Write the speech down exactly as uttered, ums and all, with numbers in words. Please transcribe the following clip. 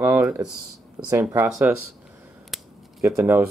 Mode, it's the same process. Get the nose.